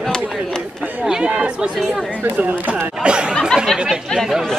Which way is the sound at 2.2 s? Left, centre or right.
Right.